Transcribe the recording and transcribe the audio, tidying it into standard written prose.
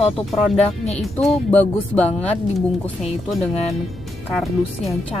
Suatu produknya itu bagus banget, dibungkusnya itu dengan kardus yang cantik.